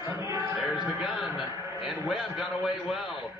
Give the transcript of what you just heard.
There's the gun, and Webb got away well.